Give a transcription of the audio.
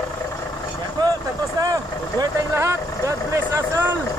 Yan po, tapos na. Mabuhay tayong lahat. God bless us all.